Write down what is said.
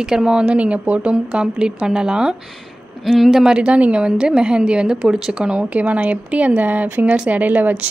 சீக்கிரமாக வந்து நீங்கள் போட்டும் கம்ப்ளீட் பண்ணலாம். இந்த மாதிரி தான் நீங்கள் வந்து மெஹந்தி வந்து பிடிச்சிக்கணும். ஓகேவா? நான் எப்படி அந்த ஃபிங்கர்ஸ் இடையில வச்சு.